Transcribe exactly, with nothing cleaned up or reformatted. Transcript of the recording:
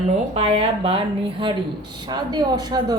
পায়া বা নিহারি, স্বাদে অসাধারণ।